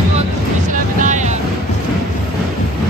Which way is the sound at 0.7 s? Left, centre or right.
Right.